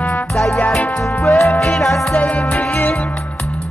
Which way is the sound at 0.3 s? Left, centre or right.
Centre.